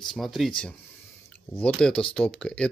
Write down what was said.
Смотрите, вот эта стопка, это